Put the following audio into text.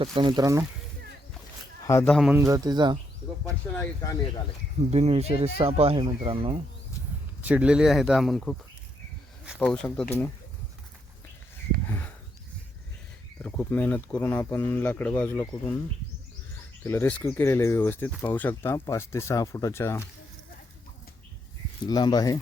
शकता मित्रांनो, हा धामण जातीचा बिनविषारी साप आहे मित्रांनो. चिडलेली आहे धामण खूप, पाहू शकता तुम्ही. तर खूप मेहनत करून आपण लाकडं बाजूला करून तिला रेस्क्यू केलेलं आहे व्यवस्थित. पाहू शकता, 5 ते 6 फुटाच्या लांब आहे.